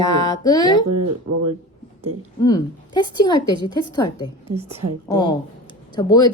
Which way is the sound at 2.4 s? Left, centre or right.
Centre.